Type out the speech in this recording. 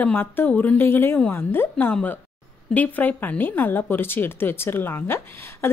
மற்ற உருண்டைகளையும் வந்து நாம் டீப் ஃப்ரை பண்ணி நல்லா பொரித்து எடுத்து வச்சிடலாங்க. அது.